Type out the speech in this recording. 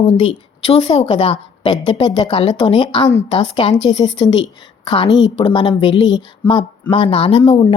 ఉంది. చూసావు కదా, పెద్ద పెద్ద కళ్ళతోనే అంతా స్కాన్ చేసేస్తుంది. కానీ ఇప్పుడు మనం వెళ్ళి మా నానమ్మ ఉన్న.